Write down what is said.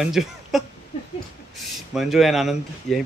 Manju and आनंद यहीं।